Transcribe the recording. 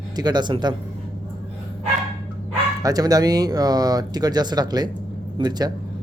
तिखट असेल तर. ह्याच्यामध्ये आम्ही तिखट जास्त टाकलं आहे मिरच्या.